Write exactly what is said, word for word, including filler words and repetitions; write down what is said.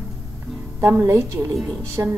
Tâm lý trị liệu hiện sinh.